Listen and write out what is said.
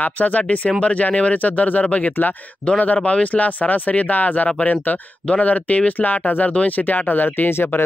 कापसाचा डिसेंबर जानेवारीचा दर जर बघितला 2022ला सरासरी 10,000पर्यंत, 2023ला 8,200 ते 8,300पर्यंत.